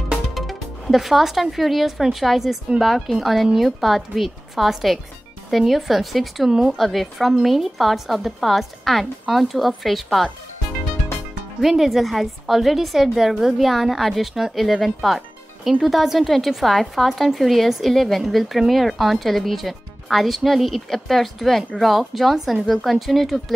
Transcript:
The Fast and Furious franchise is embarking on a new path with Fast X. The new film seeks to move away from many parts of the past and onto a fresh path. Vin Diesel has already said there will be an additional 11th part. In 2025, Fast and Furious 11 will premiere on television. Additionally, it appears Dwayne Rock Johnson will continue to play